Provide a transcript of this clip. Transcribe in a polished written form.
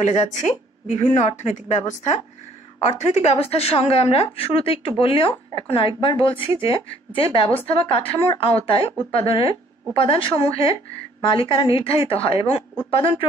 চলে যাচ্ছি বিভিন্ন অর্থনৈতিক ব্যবস্থা। অর্থনৈতিক ব্যবস্থার সঙ্গে আমরা শুরুতে একটু বললেও এখন আরেকবার বলছি যে যে ব্যবস্থা বা কাঠামোর আওতায় উৎপাদনের উপাদানসমূহের মালিকানা নির্ধারিত হয় এবং উৎপাদন।